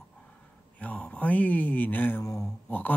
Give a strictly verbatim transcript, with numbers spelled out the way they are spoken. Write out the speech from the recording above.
やばいね、もう。わかん